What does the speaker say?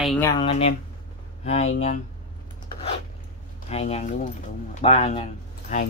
Hai ngăn anh em, hai ngăn, hai ngăn đúng không? Đúng rồi. Ba ngăn, hai.